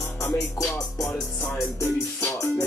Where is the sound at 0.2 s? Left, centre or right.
Left.